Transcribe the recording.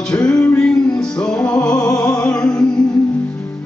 Sheltering thorn.